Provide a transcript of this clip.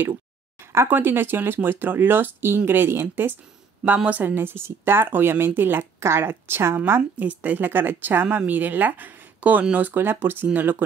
Perú. A continuación les muestro los ingredientes. Vamos a necesitar obviamente la carachama. Esta es la carachama, mírenla, conózcola por si no lo conocen.